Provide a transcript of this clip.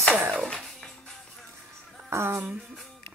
So,